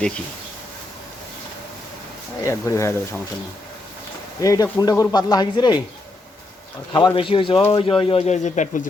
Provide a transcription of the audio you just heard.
দেখি, এই এক ঘড়ি হয়ে যাবে, সমস্যা নেই। এইটা কুন্ডা গরু পাতলা হয়ে গেছে রে, আর খাবার বেশি হয়েছে। ওই যে ওই যে ওই যে ওই যে পেট ফুলছে।